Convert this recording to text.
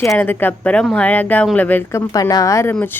ஆனதுக்கப்புறம் அழகாக அவங்கள welcome பண்ண ஆரம்பிச்சு.